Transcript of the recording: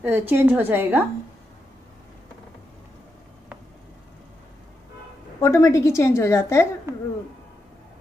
Change हो जाएगा, automatic ही change हो जाता है।